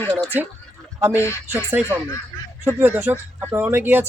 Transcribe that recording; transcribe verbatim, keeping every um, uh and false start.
জানাচ্ছি। আমি শেখ সাইফ আহমেদ। সুপ্রিয় দর্শক, আপনারা অনেকেই আছেন।